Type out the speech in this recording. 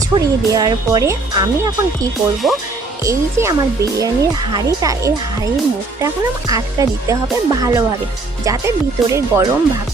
ছড়িয়ে দেওয়ার পরে আমি এখন কি করব, এই যে আমার বিরিয়ানির হাঁড়িটা, এর হাঁড়ির মুখটা এখন আটকা দিতে হবে ভালোভাবে, যাতে ভিতরে গরম ভাব।